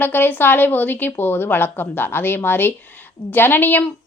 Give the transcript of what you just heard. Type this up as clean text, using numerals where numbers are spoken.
கடற்கரை சாலை பகுதிக்கு போவது வழக்கம்தான். அதே மாதிரி ஜனனியம்.